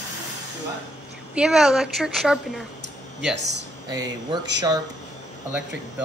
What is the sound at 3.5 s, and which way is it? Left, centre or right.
Speech, right.